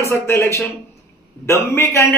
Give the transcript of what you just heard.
सकते election. Dummy candidate.